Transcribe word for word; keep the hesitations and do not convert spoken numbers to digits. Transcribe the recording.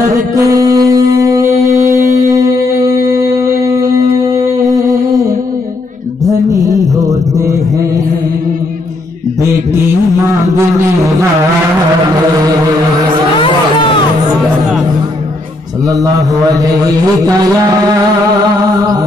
के धनी होते हैं बेटी मांगने वाले। सल्लल्लाहु अलैहि।